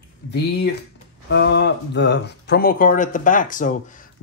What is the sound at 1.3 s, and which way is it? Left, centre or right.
Speech, left.